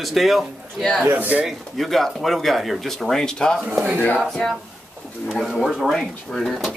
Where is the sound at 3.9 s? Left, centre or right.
Left.